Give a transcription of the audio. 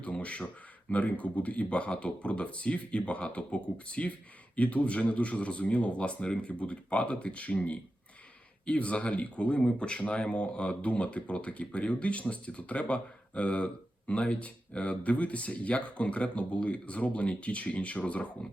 Тому що на ринку буде і багато продавців, і багато покупців, і тут вже не дуже зрозуміло, власне, ринки будуть падати чи ні. І взагалі, коли ми починаємо думати про такі періодичності, то треба навіть дивитися, як конкретно були зроблені ті чи інші розрахунки.